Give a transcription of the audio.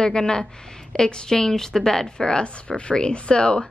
They're gonna exchange the bed for us for free. So